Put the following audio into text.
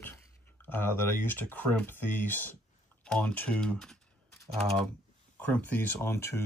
That I used to crimp these onto